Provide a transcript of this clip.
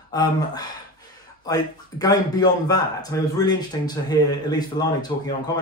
Going beyond that, I mean, it was really interesting to hear Elyse Villani talking on